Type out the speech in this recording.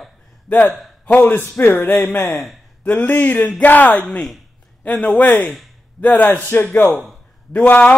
that Holy Spirit, amen, to lead and guide me in the way that I should go? Do I